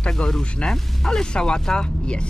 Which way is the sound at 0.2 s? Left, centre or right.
Left.